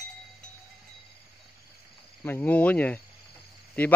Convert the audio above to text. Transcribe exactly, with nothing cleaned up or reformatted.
Mày ngu quá nhỉ.